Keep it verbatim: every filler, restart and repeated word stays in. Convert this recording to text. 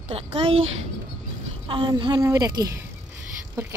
Otra calle. Ah, mejor me voy de aquí. Porque